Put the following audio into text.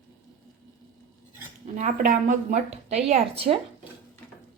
અને આપણા મગમઠ તૈયાર છે.